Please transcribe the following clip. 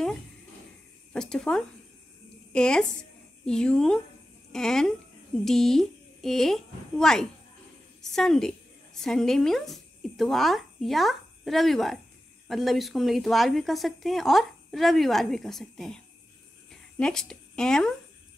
First of all, Sunday, Sunday. Sunday. Sunday means इतवार या रविवार, मतलब इसको हम लोग इतवार भी कह सकते हैं और रविवार भी कह सकते हैं। Next, M।